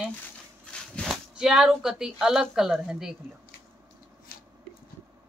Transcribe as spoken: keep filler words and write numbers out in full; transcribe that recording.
चारों कति अलग कलर हैं, देख लो।